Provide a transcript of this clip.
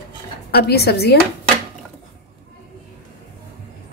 अब ये सब्जियां।